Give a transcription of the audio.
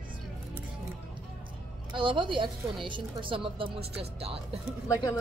I love how the explanation for some of them was just dot. Like a